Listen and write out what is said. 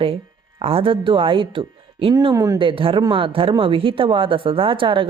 ಆದದ್ದು ಆಯಿತು. ಇನ್ನು ಮುಂದೆ ಧರ್ಮ, ಧರ್ಮವಿಹಿತವಾದ ಸದಾಚಾರಗಳ.